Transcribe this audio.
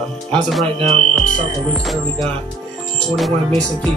As of right now, you know, something we currently got 21 missing people.